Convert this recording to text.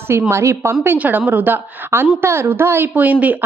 మరీ పంపించడం వృధా, అంతా వృధా అయిపోయింది.